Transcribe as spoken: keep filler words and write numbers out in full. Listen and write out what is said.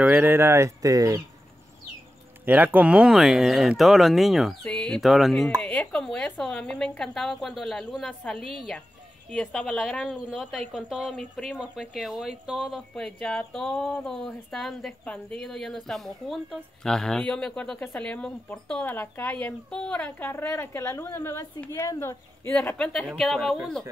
Llover era este era común en, en todos los niños. Sí, en todos los niños. Es como eso, a mí me encantaba cuando la luna salía y estaba la gran lunota y con todos mis primos, pues que hoy todos, pues ya todos están despandidos, ya no estamos juntos. Ajá. Y yo me acuerdo que salíamos por toda la calle en pura carrera, que la luna me va siguiendo y de repente se quedaba uno.